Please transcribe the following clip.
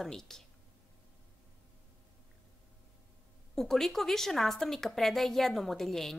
Ukoliko više nastavnika predaje jednom odeljenju,